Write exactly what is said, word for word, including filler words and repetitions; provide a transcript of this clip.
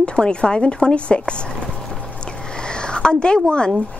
twenty-five, and twenty-six. On day one,